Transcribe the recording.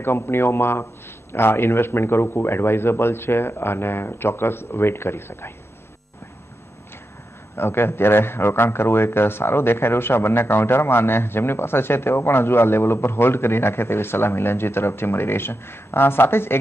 કંપનીઓમાં ઇન્વેસ્ટમેન્ટ કરવું ખૂબ એડવાઇઝેબલ છે અને ચોક્કસ વેઇટ કરી શકાય. ઓકે, અત્યારે રોકાણ કરવું એક સારું દેખાઈ રહ્યું છે આ બંને કાઉન્ટરમાં અને જેમની પાસે છે તેઓ પણ હજુ આ લેવલ ઉપર હોલ્ડ કરી રાખે તેવી સલાહ મિલનજી તરફથી મળી રહી છે. સાથે જ એક.